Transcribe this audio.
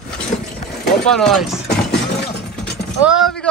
Bom pra nós. Ô,